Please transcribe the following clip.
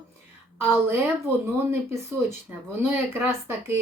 Але воно не пісочне, воно якраз таки.